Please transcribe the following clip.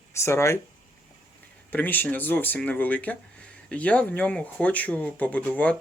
Сарай. Приміщення зовсім невелике. Я в ньому хочу побудувати.